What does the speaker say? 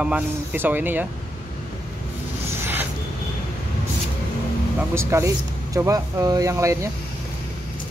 Pisau ini ya. Bagus sekali. Coba yang lainnya.